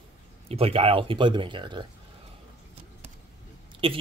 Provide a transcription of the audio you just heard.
He played Guile. He played the main character. If